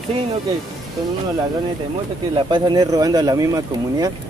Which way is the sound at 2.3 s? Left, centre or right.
Centre.